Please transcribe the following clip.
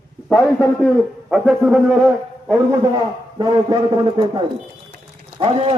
ಸ್ಥಾಯಿ ಸಮಿತಿ ಅಧ್ಯಕ್ಷರು ಬಂದಿದ್ದಾರೆ, ಅವರಿಗೂ ಸಹ ನಾವು ಸ್ವಾಗತವನ್ನು ಕೋರ್ತಾ ಇದ್ದೀವಿ. ಹಾಗೆಯೇ.